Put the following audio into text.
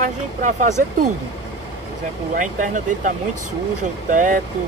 Para fazer tudo. Por exemplo, a interna dele tá muito suja, o teto.